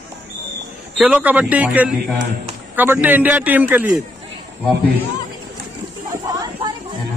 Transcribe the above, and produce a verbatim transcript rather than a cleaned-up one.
खेलो कबड्डी के kabaddi India team के लिए। वापिस।